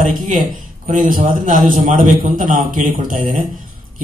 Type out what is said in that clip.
ತಾರೀಕಿಗೆ ಕೊನೆಯ ದಿವಸವಾದ್ರಿಂದ ಆ ದಿವಸ ಮಾಡಬೇಕು ಅಂತ ನಾವು ಕೇಳಿಕೊಳ್ತಾ ಇದ್ದೇನೆ.